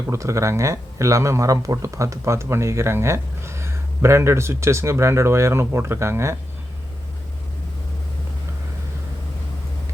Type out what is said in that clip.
கொடுத்துருக்குறாங்க. எல்லாமே மரம் போட்டு பார்த்து பார்த்து பண்ணிக்கிறாங்க. பிராண்டட் சுவிட்சஸ்ங்க, பிராண்டட் ஒயர்னு போட்டிருக்காங்க.